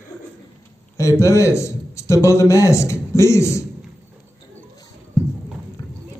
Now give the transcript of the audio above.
Hey, plebes, step on the mask, please.